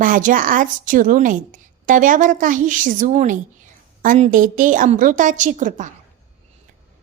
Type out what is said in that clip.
भाज्या आज चिरू नयेत, तव्यावर काही शिजवू नये, अन देते अमृताची कृपा.